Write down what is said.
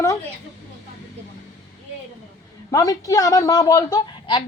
মামি কি আমার মা বলতো?